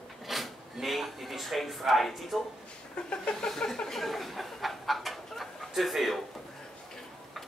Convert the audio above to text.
Nee, dit is geen fraaie titel. Te veel.